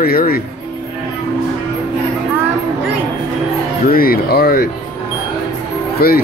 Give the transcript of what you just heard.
Hurry, hurry. Green. Green. All right. Face.